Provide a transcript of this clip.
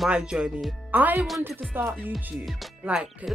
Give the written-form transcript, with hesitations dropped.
My journey. I wanted to start YouTube. Like,